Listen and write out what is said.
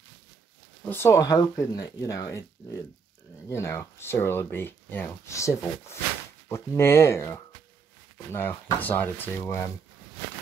I was sort of hoping that, you know, Cyril would be, you know, civil. But no. But no, he decided to.